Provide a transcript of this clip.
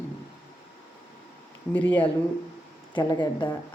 మిరియాలు, తెల్లగడ్డ.